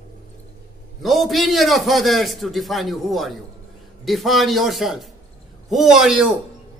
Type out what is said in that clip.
No opinion of others to define you. Who are you? Define yourself. Who are you?